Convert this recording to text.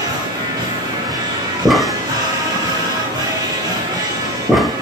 (no speech)